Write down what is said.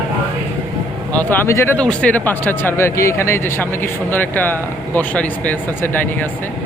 তো আমি যেটাতে উঠছি এটা 5টা ছাড়বে আর কি। এখানে যে সামনে কি সুন্দর একটা বসার স্পেস আছে, ডাইনিং আছে।